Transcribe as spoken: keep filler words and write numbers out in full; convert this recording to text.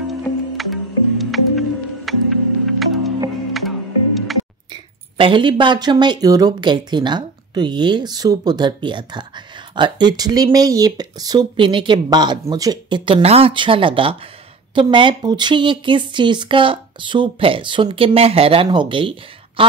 पहली बार जब मैं यूरोप गई थी ना, तो ये सूप उधर पिया था और इटली में ये सूप पीने के बाद मुझे इतना अच्छा लगा, तो मैं पूछी ये किस चीज़ का सूप है, सुन के मैं हैरान हो गई। आप।